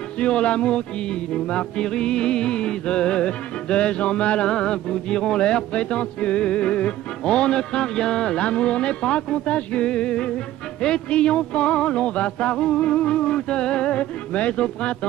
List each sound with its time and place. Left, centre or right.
0.2 s music: left